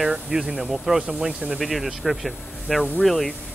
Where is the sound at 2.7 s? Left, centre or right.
Centre.